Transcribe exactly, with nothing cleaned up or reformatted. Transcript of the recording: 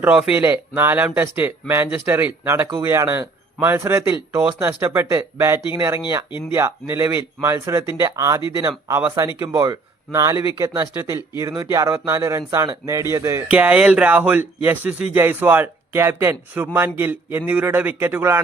ട്രോഫിയിലെ നാലാം ടെസ്റ്റ് മാഞ്ചസ്റ്ററിൽ നടക്കുകയാണ്. മത്സരത്തിൽ ടോസ് നഷ്ടപ്പെട്ട് ബാറ്റിംഗിനിറങ്ങിയ ഇന്ത്യ നിലവിൽ മത്സരത്തിന്റെ ആദ്യ ദിനം അവസാനിക്കുമ്പോൾ നാല് വിക്കറ്റ് നഷ്ടത്തിൽ ഇരുന്നൂറ്റി അറുപത്തിനാല് റൺസാണ് നേടിയത്. K L Rahul, Yashasvi Jaiswal, captain Shubman Gill എന്നിവരുടെ വിക്കറ്റുകളാണ്.